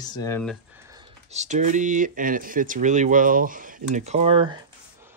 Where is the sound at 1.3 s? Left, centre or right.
Centre.